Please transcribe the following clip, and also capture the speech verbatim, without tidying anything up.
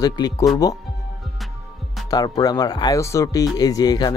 Click করব। তারপরে আমার আইএসওটি এই যে এখানে।